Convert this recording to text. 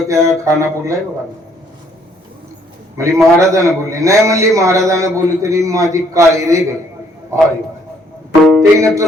त्या खानापूरला आहे बघा. म्हणजे महाराजांना बोलले नाही, म्हणली महाराजांना बोलली तरी माझी काळी रे गई. अरे ते.